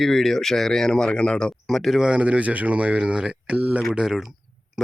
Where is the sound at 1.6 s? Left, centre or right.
Centre.